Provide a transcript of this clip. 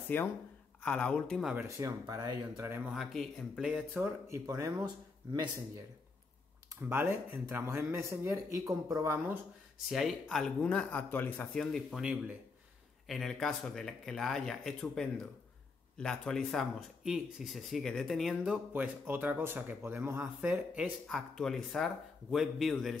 A la última versión. Para ello entraremos aquí en Play Store y ponemos Messenger, ¿vale? Entramos en Messenger y comprobamos si hay alguna actualización disponible. En el caso de que la haya, estupendo, la actualizamos, y si se sigue deteniendo, pues otra cosa que podemos hacer es actualizar WebView del